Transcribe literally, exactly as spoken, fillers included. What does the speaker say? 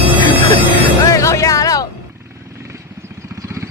เฮ้ยเขายาแล้ว